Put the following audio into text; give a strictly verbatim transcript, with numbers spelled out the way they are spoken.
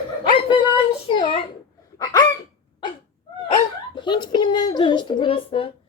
Ay, fenalaşıyor. Ay, ay, ay. Hint filmlerine dönüştü burası.